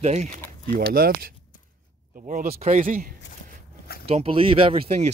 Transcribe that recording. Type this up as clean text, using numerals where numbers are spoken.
Day. You are loved. The world is crazy. Don't believe everything you